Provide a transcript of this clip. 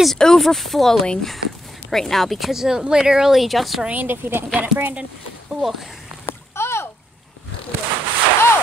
Is overflowing right now because it literally just rained if you didn't get it, Brandon. But look. Oh! Oh!